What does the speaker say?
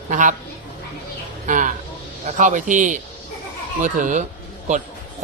นะครับ แล้วเข้าไปที่ มือถือกด